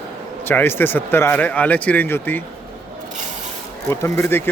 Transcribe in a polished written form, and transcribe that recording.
40 ते 70 आल्याची रेंज होती. कोथिंबीर देखील.